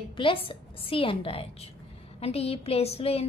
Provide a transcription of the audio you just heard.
Plus C అని రాయొచ్చు. అంటే ఈ ప్లేస్లో ఏం